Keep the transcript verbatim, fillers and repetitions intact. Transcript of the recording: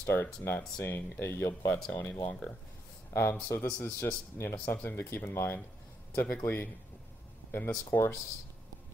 Start not seeing a yield plateau any longer. Um, so this is just you know something to keep in mind. Typically, in this course,